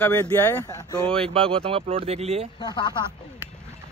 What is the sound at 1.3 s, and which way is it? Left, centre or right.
Speech, centre.